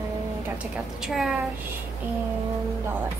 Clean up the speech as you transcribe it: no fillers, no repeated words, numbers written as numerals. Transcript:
I gotta take out the trash and all that.